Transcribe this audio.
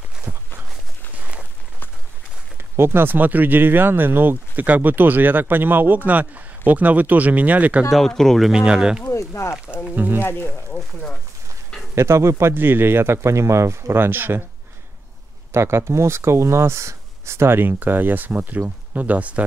Так. Окна, смотрю, деревянные, но как бы тоже, я так понимаю, окна вы тоже меняли, когда вот кровлю меняли? Мы, да, меняли окна. Это вы подлили, я так понимаю, раньше. Так, отмостка у нас старенькая, я смотрю. Ну да, старенькая.